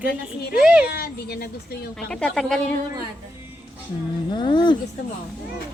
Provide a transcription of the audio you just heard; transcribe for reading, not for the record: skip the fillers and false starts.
Nasira yan. Hindi niya na gusto yung Ay, tatanggalin na. Ano gusto mo?